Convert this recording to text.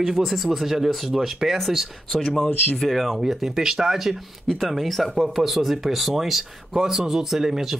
De você se você já leu essas duas peças, Sonho de uma Noite de Verão e A Tempestade, e também quais foram as suas impressões, quais são os outros elementos.